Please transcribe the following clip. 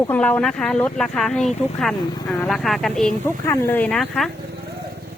ของเรานะคะลดราคาให้ทุกคันราคากันเองทุกคันเลยนะคะ